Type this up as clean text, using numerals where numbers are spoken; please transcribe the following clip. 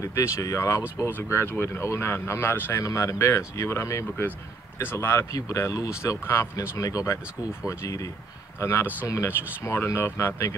This year, y'all. I was supposed to graduate in 09, and I'm not ashamed, I'm not embarrassed. You know what I mean? Because it's a lot of people that lose self-confidence when they go back to school for a GED. I'm not assuming that you're smart enough, not thinking